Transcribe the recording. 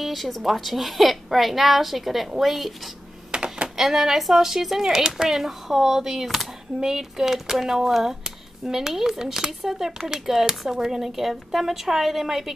She's watching it right now. She couldn't wait. And then I saw She's in Your Apron haul these MadeGood granola minis, and she said they're pretty good, so we're gonna give them a try. They might be